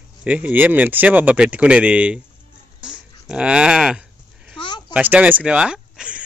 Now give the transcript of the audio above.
ఏం ఎంతసేపు అబ్బా పెట్టుకునేది? First time వేసుకునేవా?